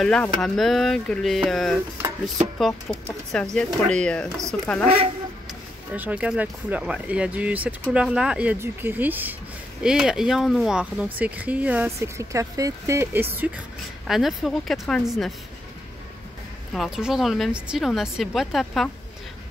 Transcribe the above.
L'arbre à mug, le support pour porte-serviette pour les sopalins. Je regarde la couleur. Ouais, il y a cette couleur là, il y a du gris et il y a en noir. Donc c'est écrit café, thé et sucre à 9,99 €. Alors toujours dans le même style, on a ces boîtes à pain.